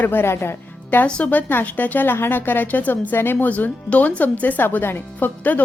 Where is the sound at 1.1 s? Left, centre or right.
Left.